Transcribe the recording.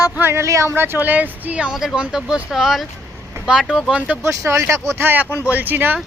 Finally আমরা চলে এসেছি আমাদের গন্তব্যস্থল, বাট ও গন্তব্যস্থলটা কোথায় এখন বলছি না।